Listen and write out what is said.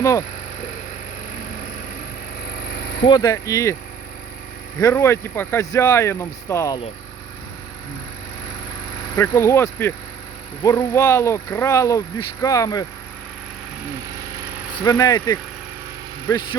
Воно ходить і герой, типа, хазяїном стало. При колгоспі ворувало, крало мішками свиней тих без.